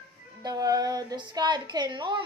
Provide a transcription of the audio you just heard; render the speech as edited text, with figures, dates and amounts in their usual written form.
The sky became normal.